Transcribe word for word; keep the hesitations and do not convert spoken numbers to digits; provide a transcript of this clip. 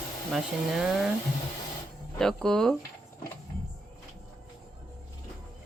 맛있는 떡국.